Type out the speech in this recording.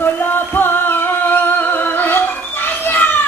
La paz.